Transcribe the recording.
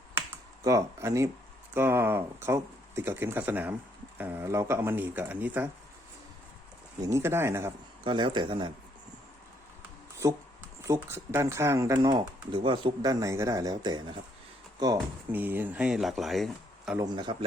ก็อันนี้ก็เขาติดกับเข็มขัดสนาม เราก็เอามาหนีบกับอันนี้ซะ อย่างนี้ก็ได้นะครับ ก็แล้วแต่ถนัด ซุกซุกด้านข้างด้านนอก หรือว่าซุกด้านในก็ได้แล้วแต่นะครับ ก็มีให้หลากหลายอารมณ์นะครับ